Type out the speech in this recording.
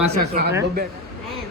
પાછા બબે.